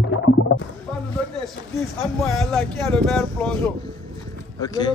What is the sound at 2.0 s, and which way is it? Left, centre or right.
Speech, centre.